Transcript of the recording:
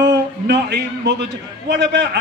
Not even Mother. What about?